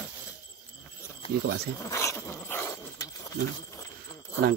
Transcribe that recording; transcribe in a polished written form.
Như các bạn xem. Đó. Đang.